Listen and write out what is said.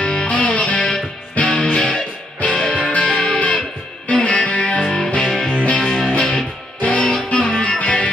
(no speech)